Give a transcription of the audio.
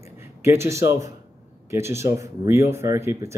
Get yourself real Faraday.